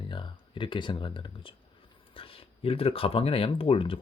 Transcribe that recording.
이렇게 생각한다는 거죠. 예를 들어 가방이나 양복을 이제.